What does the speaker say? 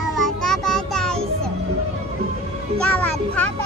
は食べたい。